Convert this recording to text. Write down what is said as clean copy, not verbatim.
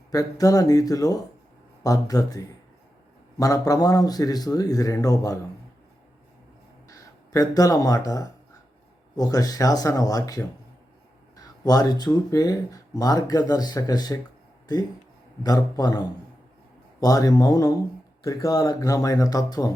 పెద్దల నీతిలో పద్ధతి. మన ప్రమాణం సిరీస్ ఇది రెండవ భాగం. పెద్దల మాట ఒక శాసన వాక్యం. వారి చూపే మార్గదర్శక శక్తి దర్పణం. వారి మౌనం త్రికాలజ్ఞమైన తత్వం.